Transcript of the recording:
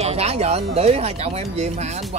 Hồi sáng giờ anh để hai chồng em dìm hàng anh.